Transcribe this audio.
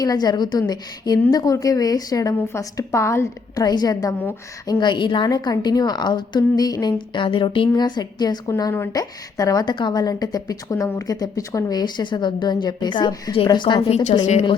ఇలా జరుగుతుంది. ఎందుకు ఊరికే వేస్ట్ చేయడము, ఫస్ట్ పాలు ట్రై చేద్దాము, ఇంకా ఇలానే కంటిన్యూ అవుతుంది, నేను అది రొటీన్గా సెట్ చేసుకున్నాను అంటే తర్వాత కావాలంటే తెప్పించుకుందాం, ఊరికే తెప్పించుకొని వేస్ట్ చేసేది వద్దు అని చెప్పేసి. ప్రస్తుతానికైతే ప్లెయిన్.